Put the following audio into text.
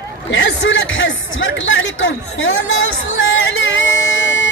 العز ولا كحز، تبارك الله عليكم. والله وصل عليك.